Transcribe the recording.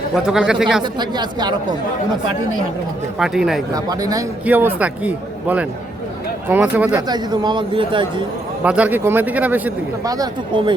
গতকালকে থেকে থাকি আজকে আরো কম, কোনো পার্টি নেই হাটের মধ্যে। পার্টি নাই। না, পার্টি নাই। কি অবস্থা কি বলেন, কম আছে বাজার? চাইছি তো মামাক দিয়ে চাইছি। বাজার কি কমের দিকে না বেশির দিকে? বাজার একটু কমে।